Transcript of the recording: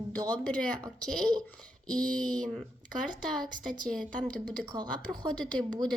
Добре, окей. І карта, кстати, там, де буде кола проходити, буде.